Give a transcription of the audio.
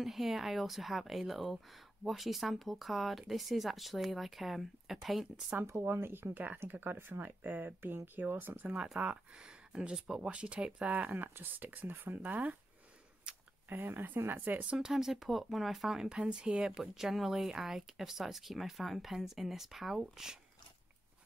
Here I also have a little washi sample card. This is actually like a paint sample one that you can get. I think I got it from like B&Q or something like that. And I just put washi tape there and that just sticks in the front there. And I think that's it. Sometimes I put one of my fountain pens here, but generally I have started to keep my fountain pens in this pouch.